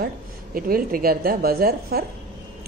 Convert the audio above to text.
It will trigger the buzzer for.